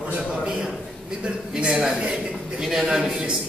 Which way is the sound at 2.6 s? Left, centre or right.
Centre.